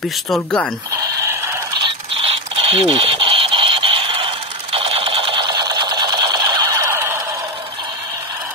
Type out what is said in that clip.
Pistol gun. Wow.